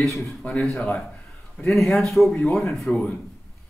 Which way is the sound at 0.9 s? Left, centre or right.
Left.